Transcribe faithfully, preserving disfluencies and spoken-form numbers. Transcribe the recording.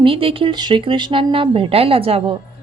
मी देखील श्रीकृष्णांना भेटायला जावं.